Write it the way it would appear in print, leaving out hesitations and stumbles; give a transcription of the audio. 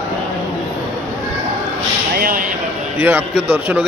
ये आपके दर्शन हो गए।